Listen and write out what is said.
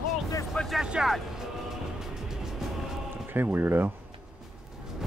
Hold this position! Okay, weirdo.